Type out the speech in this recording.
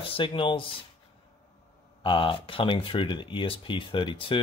Signals are coming through to the ESP32.